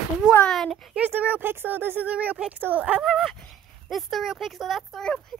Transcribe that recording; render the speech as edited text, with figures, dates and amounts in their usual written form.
1. Here's the real pixel. This is the real pixel. Ah, this is the real pixel. That's the real pixel.